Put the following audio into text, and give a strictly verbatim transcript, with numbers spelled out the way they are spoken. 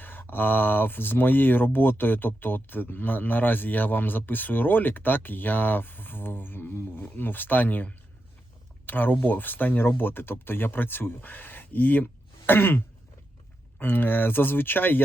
А в- з моєю роботою, тобто, от на, наразі я вам записую ролик, так, я в, в- ну, в стані робо, в стані роботи, тобто я працюю. І е, зазвичай я.